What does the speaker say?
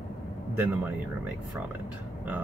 than the money you're going to make from it.